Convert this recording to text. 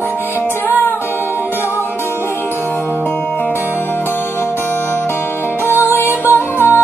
Down on me. Well, we both.